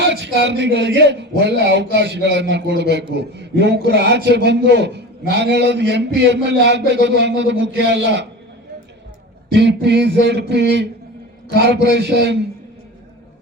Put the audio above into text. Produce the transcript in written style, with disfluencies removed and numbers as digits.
ರಾಜಕಾರಣಿಗಳಿಗೆ ಒಳ್ಳೆ ಅವಕಾಶಗಳನ್ನ ಕೊಡಬೇಕು. ಯುವಕರು ಆಚೆ ಬಂದು, ನಾನು ಹೇಳೋದು MP MLA ಆಗ್ಬೇಕು ಅನ್ನೋದು ಮುಖ್ಯ ಅಲ್ಲ. TP, ZP, corporation.